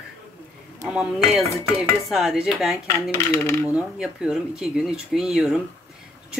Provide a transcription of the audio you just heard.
Ama ne yazık ki evde sadece ben kendim yiyorum bunu. Yapıyorum 2 gün 3 gün yiyorum.